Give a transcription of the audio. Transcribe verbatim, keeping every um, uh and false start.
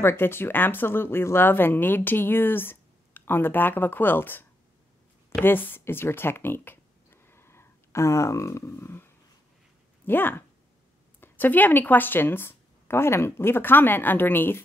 That you absolutely love and need to use on the back of a quilt, this is your technique. Um, yeah. So if you have any questions, go ahead and leave a comment underneath.